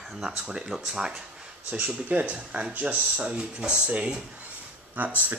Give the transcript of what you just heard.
And that's what it looks like. So it should be good. And just so you can see, that's the